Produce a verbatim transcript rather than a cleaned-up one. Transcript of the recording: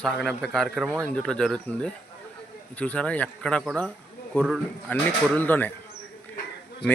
సాగనంపే కార్యక్రమం ఇందులో జరుగుతుంది. చూసారా, ఎక్కడ కూడా కొర్రులు, అన్ని కొర్రులతోనే.